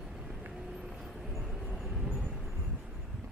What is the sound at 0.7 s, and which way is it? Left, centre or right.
Vehicle, centre.